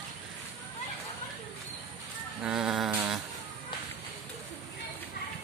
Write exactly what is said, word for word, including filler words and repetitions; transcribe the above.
Nah.